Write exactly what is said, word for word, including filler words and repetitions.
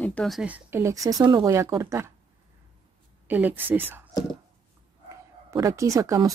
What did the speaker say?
Entonces el exceso lo voy a cortar. El exceso. Por aquí sacamos.